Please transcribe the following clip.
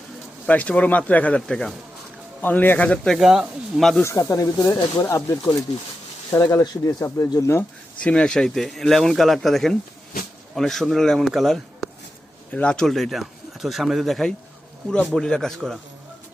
প্রাইসটা বড় মাত্র 1000 টাকা, অনলি 1000 টাকা। মাদুস কাতানের ভিতরে একবার আপডেট কোয়ালিটি, সারা কালেকশন দিয়েছে আপনাদের জন্য সিমিয়া শাড়িতে। লেমন কালারটা দেখেন, অনেক সুন্দর লেমন কালার। আঁচলটা এটা, আঁচল সামনে দেখাই, পুরো বডিটা কাজ করা।